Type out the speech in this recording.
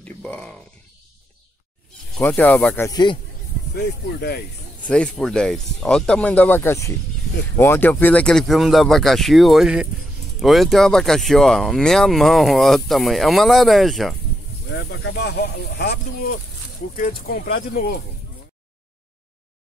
De bom. Quanto é o abacaxi? 6 por 10. 6 por 10. Olha o tamanho do abacaxi. Ontem eu fiz aquele filme do abacaxi, hoje eu tenho um abacaxi, ó. Minha mão, olha o tamanho. É uma laranja. É pra acabar rápido, porque de comprar de novo.